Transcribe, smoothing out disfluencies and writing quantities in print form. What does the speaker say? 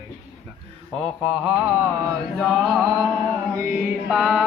অ সহজ কৃপা।